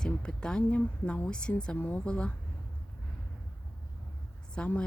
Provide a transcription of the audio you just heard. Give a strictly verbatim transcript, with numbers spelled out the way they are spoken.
Цим питанням на осінь замовила саме.